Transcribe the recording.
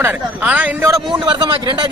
ஆனா என்னோட 3 வருஷமாச்சு.